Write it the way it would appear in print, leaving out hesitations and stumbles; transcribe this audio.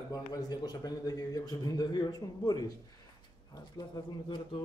Μπορείς να βάλεις 250 και 252, ας πούμε, μπορείς. Απλά θα δούμε τώρα το.